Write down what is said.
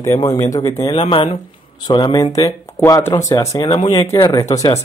De movimientos que tiene la mano, solamente 4 se hacen en la muñeca y el resto se hacen.